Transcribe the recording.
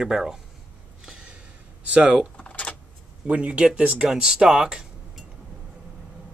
Barrel. So when you get this gun stock,